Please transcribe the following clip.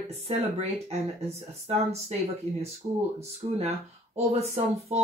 Celebrate en staan stevig in je schoenen over some.